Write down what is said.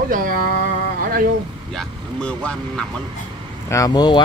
Giờ ở đây luôn. Dạ, mưa quá em nằm ở luôn. À, mưa quá.